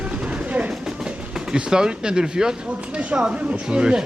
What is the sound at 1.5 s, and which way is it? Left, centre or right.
Speech, centre.